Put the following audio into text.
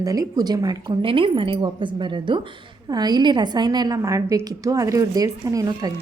ಪೂಜೆ ಮಾಡಿಕೊಂಡೇ ಮನೆಗೆ ವಾಪಸ್ ಬರೋದು. ಇಲ್ಲಿ ರಸಾಯನ ಎಲ್ಲ ಮಾಡಬೇಕಿತ್ತು, ಆದರೆ ಇವ್ರ ದೇವಸ್ಥಾನ ಏನೋ ತೆಗ್ದು.